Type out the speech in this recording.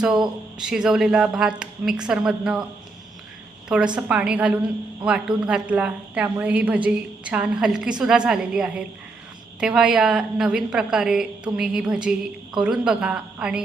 जो शिजवलेला भात मिक्सरमधनं थोडंसं पाणी घालून वाटून घातला, त्यामुळे ही भजी छान हलकीसुद्धा झालेली आहेत. तेव्हा या नवीन प्रकारे तुम्ही ही भजी करून बघा आणि.